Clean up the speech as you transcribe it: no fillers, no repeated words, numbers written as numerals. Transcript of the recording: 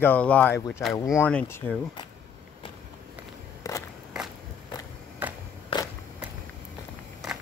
Go live, which I wanted to.